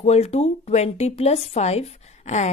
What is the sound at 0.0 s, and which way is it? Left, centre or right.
A woman's voice, left.